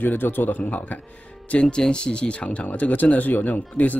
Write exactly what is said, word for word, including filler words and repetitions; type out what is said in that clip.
觉得就做的很好看，尖尖细细长长的，这个真的是有那种类似。